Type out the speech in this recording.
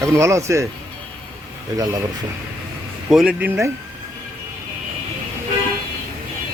এখন ভালো আছে? এই আল্লাহ ভরসা। কোয়েলের ডিম নাই?